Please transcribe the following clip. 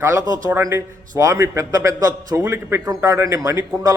కళ్ళతో చూడండి. స్వామి పెద్ద పెద్ద చెవులకి పెట్టుంటాడండి మణికుండల.